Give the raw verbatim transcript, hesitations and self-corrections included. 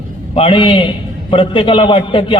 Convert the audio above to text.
आणि प्रत्येकाला वाटतं की.